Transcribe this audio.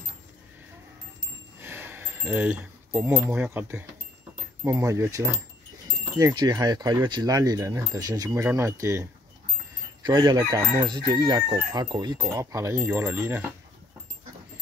Ê, bộ mua mua hết cả từ mua mua vô chỉ là nhưng chỉ hay khó vô chỉ la lì là nè,แต่ฉันchỉ mua rau nào chè cho giờ là cả mua sẽ chỉ ít cổ phá cổ ít cổ áp phá là yên vô là lý nè.